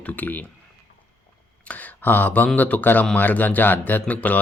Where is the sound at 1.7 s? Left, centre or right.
Left.